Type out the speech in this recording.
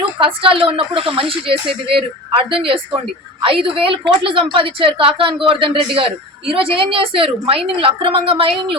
కష్టాల్లో ఉన్నప్పుడు ఒక మనిషి చేసేది వేరు, అర్థం చేసుకోండి. 5,000 కోట్లు సంపాదించారు కాకాని గోవర్ధన్ రెడ్డి గారు. ఈ రోజు ఏం చేశారు? మైనింగ్లు, అక్రమంగా మైనింగ్లు.